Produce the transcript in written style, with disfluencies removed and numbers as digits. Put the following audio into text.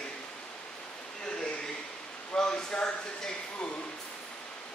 Here, baby. Well, he's starting to take food.